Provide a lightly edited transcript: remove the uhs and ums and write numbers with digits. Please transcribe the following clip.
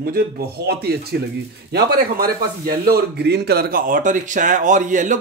मुझे बहुत ही अच्छी लगी। यहाँ पर एक हमारे पास येलो और ग्रीन कलर का ऑटो रिक्शा है और येलो।